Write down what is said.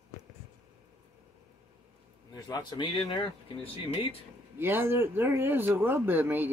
There's lots of meat in there. Can you see meat? Yeah, there is a little bit of meat.